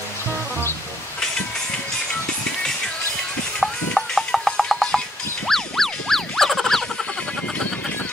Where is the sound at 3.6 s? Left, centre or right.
Centre.